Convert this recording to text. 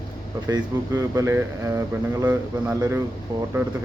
ഇപ്പോൾ ഫേസ്ബുക്ക് ഇപ്പോൾ പെണ്ണുങ്ങൾ ഇപ്പോൾ നല്ലൊരു ഫോട്ടോ എടുത്ത്.